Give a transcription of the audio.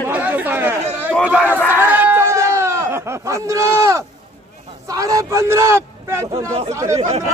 14 रुपए, 15, 15.5, 15.5।